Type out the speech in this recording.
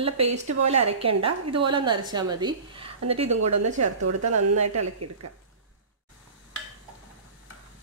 നല്ല പേസ്റ്റ് പോലെ അരയ്ക്കണ്ട, ഇതുപോലെ ഒന്ന് അരച്ചാൽ മതി. എന്നിട്ട് ഇതും കൂടെ ഒന്ന് ചേർത്ത് കൊടുത്താൽ നന്നായിട്ട് ഇളക്കിയെടുക്കാം.